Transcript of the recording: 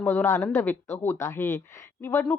मधून आनंद व्यक्त होत आहे. निवडणूक.